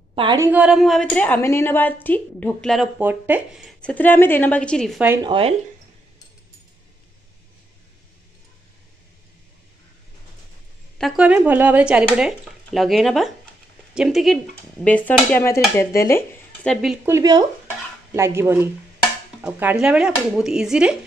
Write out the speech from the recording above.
ପାଣି ଗରମ ହେବା ଭିତରେ ଆମେ ନେଇ ନେବା ଏଠି ଢୋକଲାର ପଟେ, ସେଥିରେ ଆମେ ଦେଇନେବା କିଛି ରିଫାଇନ୍ ଅଏଲ୍। ତାକୁ ଆମେ ଭଲ ଭାବରେ ଚାରିପଟେ ଲଗେଇ ନେବା, ଯେମିତିକି ବେସନଟି ଆମେ ଏଥିରେ ଦେଲେ ସେଟା ବିଲକୁଲ ବି ଆଉ ଲାଗିବନି, ଆଉ କାଢ଼ିଲା ବେଳେ ଆପଣଙ୍କୁ ବହୁତ ଇଜିରେ।